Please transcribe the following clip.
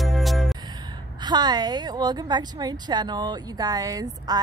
Hi, welcome back to my channel, you guys.